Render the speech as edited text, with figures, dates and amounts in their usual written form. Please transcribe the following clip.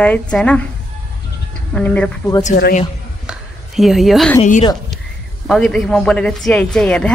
Guys होइन। अनि मेरो फुपूको छोरो यो यो यो हिरो। अघिदेखि म बोलेको चिया चिया हेर्दै।